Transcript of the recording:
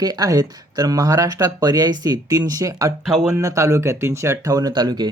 आहेत? तर महाराष्ट्रात पर्याय सी, 358 तालुके आहेत, 358 तालुके.